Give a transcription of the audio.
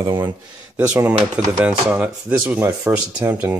Another one. This one I'm going to put the vents on it. This was my first attempt, and